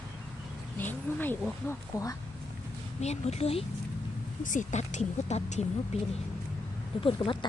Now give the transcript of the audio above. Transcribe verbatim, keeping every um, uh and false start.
แหนงหน่อไม้ออกนอกกอ แม่นหมดเลย มันสิตัดถิ่มก็ตัดถิ่มเนาะปีนี้ เดี๋ยวเพิ่นก็มาตัด